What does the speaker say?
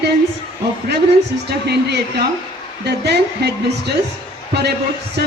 Guidance of Reverend Sister Henrietta, the then headmistress, for about